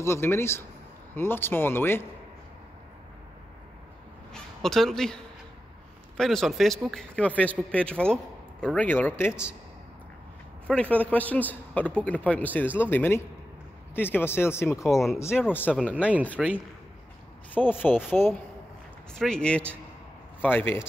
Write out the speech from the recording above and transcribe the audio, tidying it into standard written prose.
Lovely Minis, and lots more on the way. Alternatively, find us on Facebook, give our Facebook page a follow for regular updates. For any further questions or to book an appointment to see this lovely Mini, please give our sales team a call on 0793 444 3858.